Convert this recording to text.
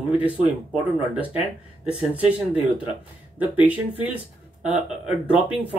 It is so important to understand the sensation in the urethra. The patient feels a dropping from.